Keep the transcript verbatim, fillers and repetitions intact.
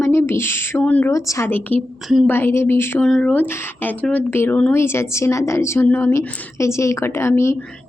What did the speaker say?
মানে ভীষণ রোদ, ছাদে কি বাইরে ভীষণ রোদ, এত রোদ বেরোনোই যাচ্ছে না। তার জন্য আমি এই যে এই কটা আমি।